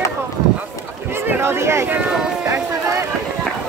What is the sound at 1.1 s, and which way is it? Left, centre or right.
Speech, right.